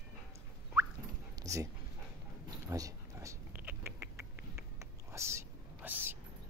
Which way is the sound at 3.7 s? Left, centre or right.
Right.